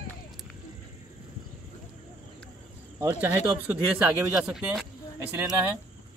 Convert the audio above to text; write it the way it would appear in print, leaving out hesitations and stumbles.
और चाहे तो आप इसको धीरे से आगे भी जा सकते हैं, ऐसे लेना है।